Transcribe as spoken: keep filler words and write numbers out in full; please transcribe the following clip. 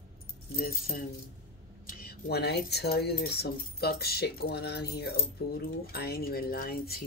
Listen, when I tell you there's some fuck shit going on here of voodoo, I ain't even lying to you.